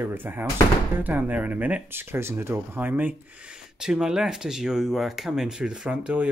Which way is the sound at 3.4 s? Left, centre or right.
Centre.